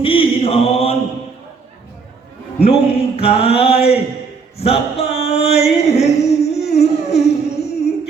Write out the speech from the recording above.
ที่นอน นุ่มกายสบาย